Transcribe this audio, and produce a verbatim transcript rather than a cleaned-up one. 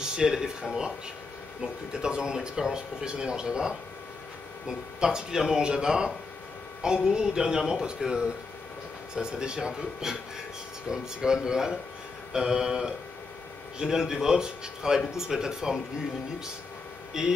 Logiciels et framework. Donc quatorze ans d'expérience professionnelle en Java. Donc particulièrement en Java, en Go dernièrement parce que ça, ça déchire un peu, c'est quand même, c'est quand même pas mal. Euh, j'aime bien le DevOps, je travaille beaucoup sur les plateformes G N U et Linux. Et